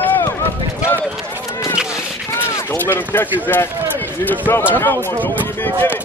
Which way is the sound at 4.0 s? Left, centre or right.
Left.